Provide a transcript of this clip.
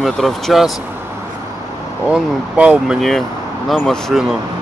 В час. Он упал мне на машину.